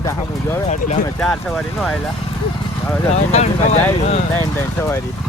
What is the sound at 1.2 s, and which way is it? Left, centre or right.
Speech, centre.